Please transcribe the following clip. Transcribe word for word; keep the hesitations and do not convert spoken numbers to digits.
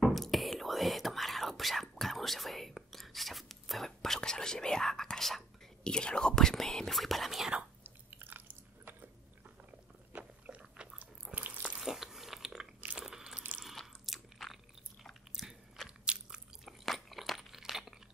Eh, luego de tomar algo, pues ya cada uno se fue, se fue para su casa, los llevé a, a casa. Y yo ya luego pues me, me fui para la mía, ¿no?